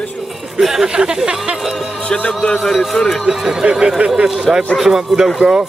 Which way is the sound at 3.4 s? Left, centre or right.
Centre.